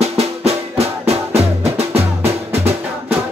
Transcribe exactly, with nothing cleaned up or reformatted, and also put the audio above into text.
(no speech)